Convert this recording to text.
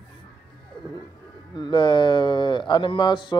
Animal.